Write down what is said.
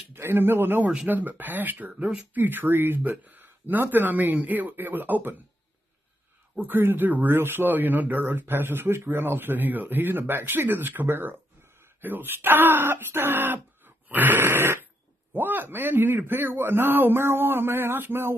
In the middle of nowhere, it's nothing but pasture. There was a few trees, but nothing. I mean, it was open. We're cruising through real slow, you know, dirt roads past this whiskey, and all of a sudden he goes, he's in the back seat of this Camaro. He goes, stop, stop. What, man? You need a pee or what? No, marijuana, man. I smell.